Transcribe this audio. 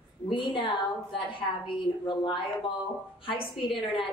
We know that having reliable, high-speed internet